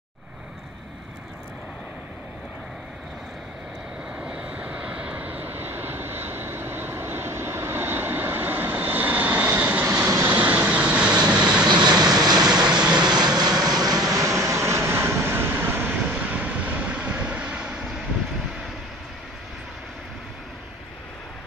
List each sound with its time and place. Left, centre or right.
4.2 s vehicle: centre
9.8 s vehicle: right
10.2 s vehicle: right; by 13.4 s centre
13.7 s vehicle: right
14.1 s vehicle: right
16.1 s vehicle: right